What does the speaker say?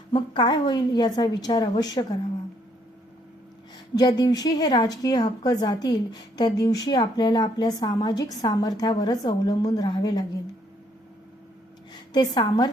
मग काय होईल याचा विचार अवश्य करावा. ज्या दिवशी हे राजकीय हक्क जातील त्या दिवशी आपल्याला आपल्या सामाजिक सामर्थ्यावरच अवलंबून राहावे लागेल. ते सामर्थ्य.